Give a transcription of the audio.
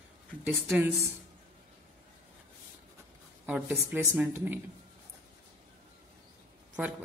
Distance और displacement में फर्क।